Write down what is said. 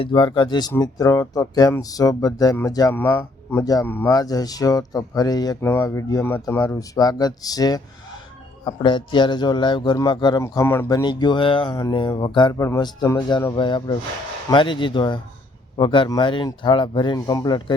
દ્વારકાધીશ મિત્રો, તો કેમ છો બધા? મજામાં મજામાં જ હશો. તો ફરી એક નવા વિડીયોમાં તમારું સ્વાગત છે. આપણે અત્યારે જો લાઈવ ગરમા ગરમ ખમણ બની ગયું છે અને વઘાર પણ મસ્ત મજાનો ભાઈ આપણે મારી દીધો છે. વઘાર મારીને થાળા ભરીને કમ્પ્લીટ કરી.